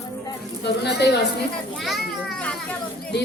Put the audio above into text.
Karunatai Wasnik.